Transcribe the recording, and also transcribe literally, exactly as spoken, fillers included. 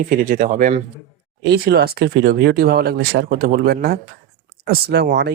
ফিরে যেতে হবে। এই ছিল আজকের ভিডিও। ভিডিওটি ভালো লাগলে শেয়ার করতে ভুলবেন না। আসসালামু আলাইকুম।